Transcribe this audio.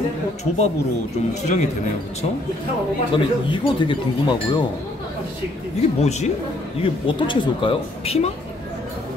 조밥으로 좀 추정이 되네요, 그쵸? 그 다음에 이거 되게 궁금하고요. 이게 뭐지? 이게 어떤 채소일까요? 피망?